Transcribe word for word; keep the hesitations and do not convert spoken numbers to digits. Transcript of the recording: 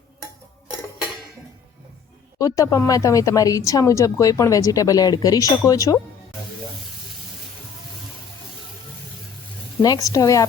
ઉત્તપમમાં તમે તમારી ઈચ્છા મુજબ કોઈ પણ વેજીટેબલ એડ કરી શકો છો. નેક્સ્ટ હવે.